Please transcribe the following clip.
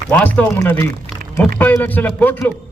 వాస్తవం ఉన్నది. 30 లక్షల కోట్లు.